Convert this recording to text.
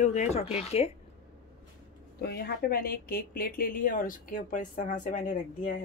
हो गए चॉकलेट के। तो यहाँ पे मैंने एक केक प्लेट ले ली है और उसके ऊपर इस तरह से मैंने रख दिया है।